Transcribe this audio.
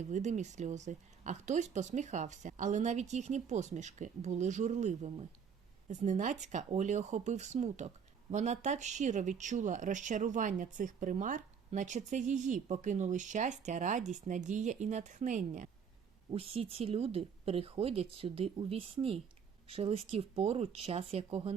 Невидимі сльози, а хтось посміхався, але навіть їхні посмішки були журливими. Зненацька Олі охопив смуток. Вона так щиро відчула розчарування цих примар, наче це її покинули щастя, радість, надія і натхнення. Усі ці люди приходять сюди уві сні, шелестів поруч час, якого.